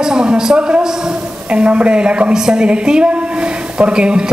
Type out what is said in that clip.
Somos nosotros, en nombre de la comisión directiva, porque usted.